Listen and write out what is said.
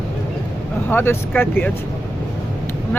Гадость капець.